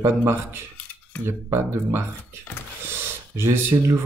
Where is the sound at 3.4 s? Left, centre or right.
Right.